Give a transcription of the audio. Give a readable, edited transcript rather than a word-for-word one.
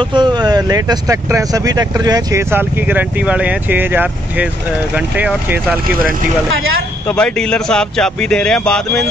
तो latest tractor हैं, सभी ट्रैक्टर जो है 6 साल की गारंटी वाले हैं, 6000 6 घंटे और 6 साल की वारंटी वाले। तो भाई डीलर साहब चाबी दे रहे हैं, बाद में।